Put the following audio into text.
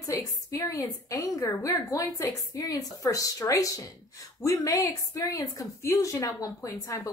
To experience anger. We're going to experience frustration. We may experience confusion at one point in time, but